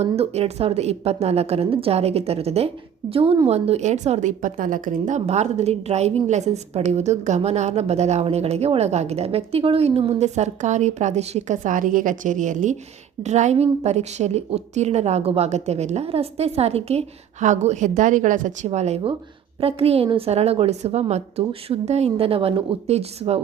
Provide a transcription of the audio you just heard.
1, 2024ರಂದು ಜಾರಿಗೆ ತರುತ್ತದೆ. ಜೂನ್ 1, 2024ರಿಂದ ಭಾರತದಲ್ಲಿ ಡ್ರೈವಿಂಗ್ ಲೈಸೆನ್ಸ್ ಪಡೆಯುವುದು ಗಮನಾರ್ಹ ಬದಲಾವಣೆಗಳಿಗೆ ಒಳಗಾಗಿದೆ. ವ್ಯಕ್ತಿಗಳು ಇನ್ನು ಮುಂದೆ ಸರ್ಕಾರಿ ಪ್ರಾದೇಶಿಕ ಸಾರಿಗೆ ಕಚೇರಿಯಲ್ಲಿ ಡ್ರೈವಿಂಗ್ ಪರೀಕ್ಷೆಯಲ್ಲಿ ಉತ್ತೀರ್ಣರಾಗುವ ಅಗತ್ಯವಿಲ್ಲ. ರಸ್ತೆ ಸಾರಿಗೆ ಹಾಗೂ ಹೆದ್ದಾರಿಗಳ ಸಚಿವಾಲಯವು ಪ್ರಕ್ರಿಯೆಯನ್ನು ಸರಳಗೊಳಿಸುವ ಮತ್ತು ಶುದ್ಧ ಇಂಧನವನ್ನು ಉತ್ತೇಜಿಸುವ.